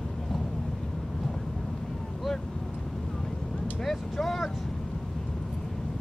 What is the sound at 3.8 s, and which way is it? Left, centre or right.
Vehicle, centre.